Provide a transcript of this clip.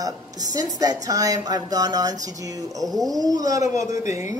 Since that time, I've gone on to do a whole lot of other things.